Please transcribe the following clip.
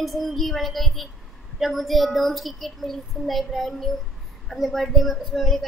की मैंने करी थी जब मुझे डोम्स की किट मिली थी नई ब्रांड न्यू अपने बर्थडे में, उसमें मैंने।